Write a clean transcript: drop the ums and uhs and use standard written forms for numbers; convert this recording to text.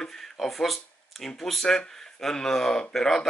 Au fost impuse în perioada